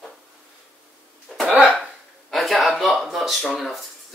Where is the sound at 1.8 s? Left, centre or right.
Centre.